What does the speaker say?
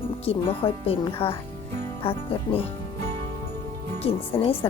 กินบ่ค่อยเป็นค่ะ ผักแบบนี้ กินซะในส